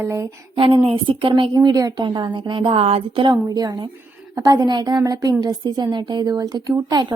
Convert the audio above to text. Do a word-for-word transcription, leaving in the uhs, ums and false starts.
അല്ലേ? ഞാനിന്ന് sticker making video ആയിട്ടാണ് വന്നേക്കണത്. എന്റെ ആദ്യത്തെ ലോങ് വീഡിയോ ആണ്. അപ്പോൾ അതിനായിട്ട് നമ്മൾ പിൻട്രസ്റ്റിൽ ചെന്നിട്ട് ഇതുപോലത്തെ ക്യൂട്ടായിട്ടുള്ള.